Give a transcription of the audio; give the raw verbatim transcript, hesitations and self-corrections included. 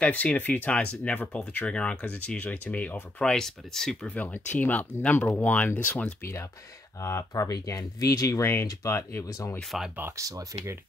I've seen a few times, never pulled the trigger on because it's usually, to me, overpriced, but it's Supervillain Team Up number one. This one's beat up. Uh, probably, again, V G range, but it was only five bucks, so I figured